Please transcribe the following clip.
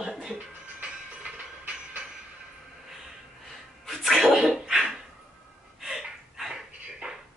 ふつかない。